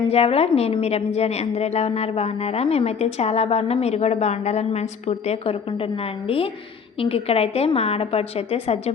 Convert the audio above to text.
Rameeza vlog. నేను మీ రంజాని. అందరూ ఎలా ఉన్నారు? బాగున్నారా? మేమైతే చాలా బాగున్నాం. మీరు కూడా బాగుండాలని మనస్ఫూర్తిగా కోరుకుంటున్నా అండి. ఇంక ఇక్కడైతే మా ఆడపడుచు అయితే సజ్జ.